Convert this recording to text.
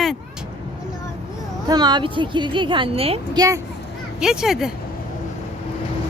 Tamam abi çekilecek anne. Gel. Geç hadi.